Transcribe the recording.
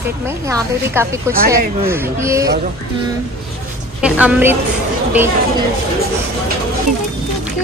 में यहाँ पे भी काफ़ी कुछ है। ये अमृत बेकरी।